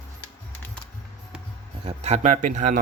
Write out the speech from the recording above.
นะครับถัดมาเป็นฮาน